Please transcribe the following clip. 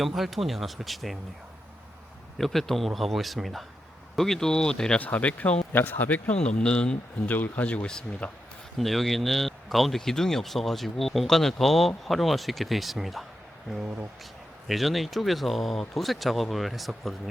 8톤이 하나 설치되어 있네요. 옆에 동으로 가보겠습니다. 여기도 대략 400평, 약 400평 넘는 면적을 가지고 있습니다. 근데 여기는 가운데 기둥이 없어가지고 공간을 더 활용할 수 있게 되어 있습니다. 요렇게 예전에 이쪽에서 도색 작업을 했었거든요.